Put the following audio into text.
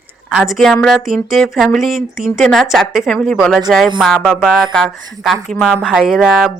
আজকে আমরা তিনটে ফ্যামিলি, তিনটে না চারটে ফ্যামিলি বলা যায়, মা বাবা, কাকিমা, ভাইয়েরা,